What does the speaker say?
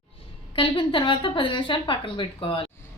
కలిపిన తర్వాత 10 నిమిషాలు పక్కన పెట్టుకోవాలి.